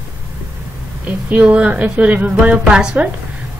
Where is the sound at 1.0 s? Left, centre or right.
Centre.